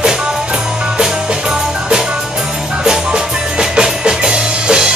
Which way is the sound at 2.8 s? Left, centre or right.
Centre.